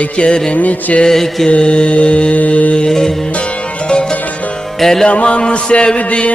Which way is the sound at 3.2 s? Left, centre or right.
Left.